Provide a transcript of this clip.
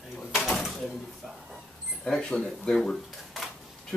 85, 75. Actually, there were